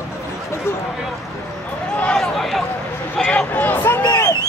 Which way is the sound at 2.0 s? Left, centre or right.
Centre.